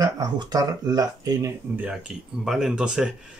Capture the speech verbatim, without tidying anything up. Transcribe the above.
Ajustar la N de aquí, ¿vale? Entonces